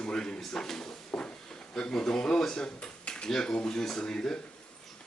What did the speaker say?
Районі міста Києва. Так ми домовлялися, ніякого будівництва не йде.